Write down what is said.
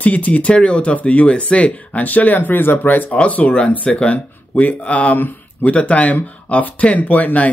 TT Terry out of the USA. And Shelly-Ann Fraser-Pryce also ran second with a time of 10.9.